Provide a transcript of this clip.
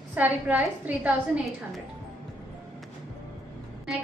Saree price 3800.